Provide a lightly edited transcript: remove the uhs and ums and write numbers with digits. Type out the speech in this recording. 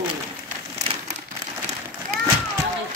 No.